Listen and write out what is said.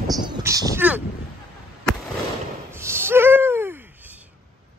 Shit. Shit.